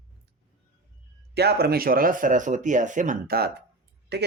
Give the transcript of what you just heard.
त्या परमेश्वराला सरस्वती असे म्हणतात. ठीक आहे.